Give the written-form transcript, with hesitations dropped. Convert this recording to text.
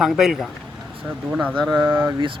सांगता येईल का? सर, 2020.